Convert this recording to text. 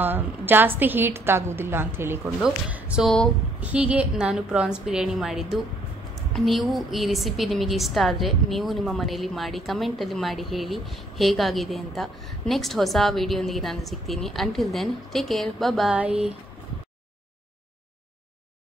ಜಾಸ್ತಿ ಹೀಟ್ ತಾಗುವುದಿಲ್ಲ ಅಂತ ಹೇಳಿಕೊಂಡು. ಸೊ ಹೀಗೆ ನಾನು ಪ್ರಾನ್ಸ್ ಬಿರಿಯಾನಿ ಮಾಡಿದ್ದು. ನೀವು ಈ ರೆಸಿಪಿ ನಿಮಗೆ ಇಷ್ಟ ಆದರೆ ನೀವು ನಿಮ್ಮ ಮನೆಯಲ್ಲಿ ಮಾಡಿ, ಕಮೆಂಟಲ್ಲಿ ಮಾಡಿ ಹೇಳಿ ಹೇಗಾಗಿದೆ ಅಂತ. ನೆಕ್ಸ್ಟ್ ಹೊಸ ವೀಡಿಯೋಂದಿಗೆ ನಾನು ಸಿಗ್ತೀನಿ. Until then, take care, bye.